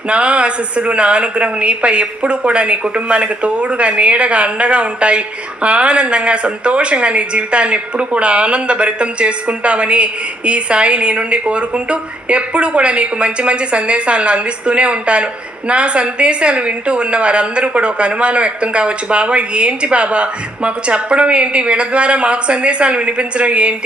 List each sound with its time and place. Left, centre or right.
0.1 s a woman's voice: right